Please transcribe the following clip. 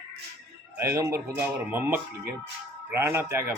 ಪೈಗಂಬರ್ ಖುದಾ ಅವರ ಮೊಮ್ಮಕ್ಕಳಿಗೆ ಪ್ರಾಣ ತ್ಯಾಗ.